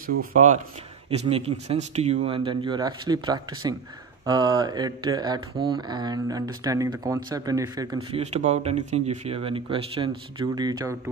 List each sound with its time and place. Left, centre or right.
0.0 s speech: right; by 8.2 s centre
8.2 s speech: right